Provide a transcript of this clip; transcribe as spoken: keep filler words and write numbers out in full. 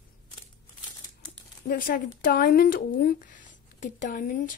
Looks like a diamond. Oh, good diamond.